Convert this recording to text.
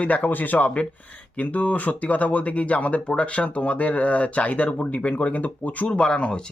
দেখাবো সেসব আপডেট। কিন্তু সত্যি কথা বলতে কি যে আমাদের প্রোডাকশান তোমাদের চাহিদার উপর ডিপেন্ড করে কিন্তু প্রচুর বাড়ানো হয়েছে।